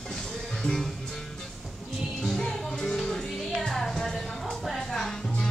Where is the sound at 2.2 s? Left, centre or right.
Centre.